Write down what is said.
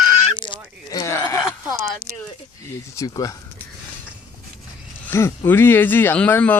Aren't you? Yeah. I knew it. 예지 찍을 거야. 우리 예지 양말.